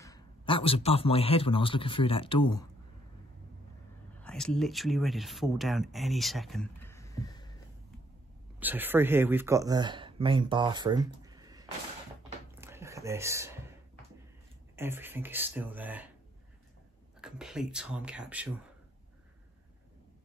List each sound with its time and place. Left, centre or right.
0.0 s a man's voice: centre
4.2 s speech: centre
8.5 s speech: centre
12.4 s a sound: centre
14.8 s speech: centre
17.2 s speech: centre